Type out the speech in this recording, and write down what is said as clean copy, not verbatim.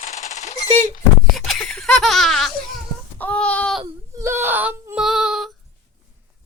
Ağlama.